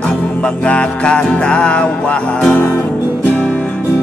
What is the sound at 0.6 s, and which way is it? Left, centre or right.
Music, centre.